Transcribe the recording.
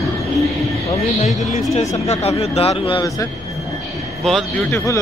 अभी नई दिल्ली स्टेशन का काफ़ी उद्धार हुआ है वैसे, बहुत ब्यूटीफुल।